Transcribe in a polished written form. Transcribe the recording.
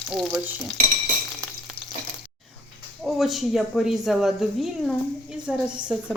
овочі. Овочі я порізала довільно і зараз все це